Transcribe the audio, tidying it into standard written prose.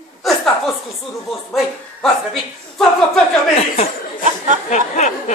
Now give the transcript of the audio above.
Ăsta a fost cusurul vostru, băi, v-ați grăbit, fă, fă, fă, că meriți!